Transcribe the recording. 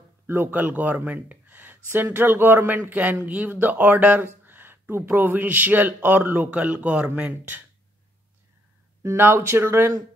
local government. Central government can give the order to provincial or local government. Now children,